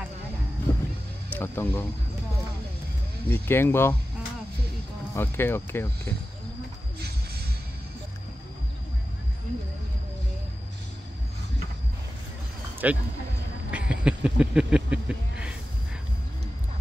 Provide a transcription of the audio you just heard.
어떤 거? มีแกงบ่ 아, 이거. 오케이, 오케이, 오케이. 에이.